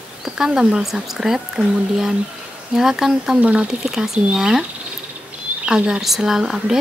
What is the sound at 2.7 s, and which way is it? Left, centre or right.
Speech, centre.